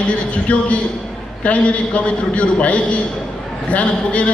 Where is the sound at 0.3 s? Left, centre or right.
Left.